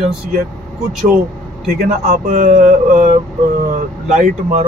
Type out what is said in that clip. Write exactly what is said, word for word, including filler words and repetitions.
Emergency है, कुछ हो, ठीक है ना, आप लाइट मारो।